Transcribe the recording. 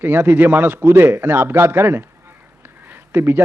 કે અહીંયાથી જે માણસ કૂદે અને આપઘાત કરે ને તે બીજા.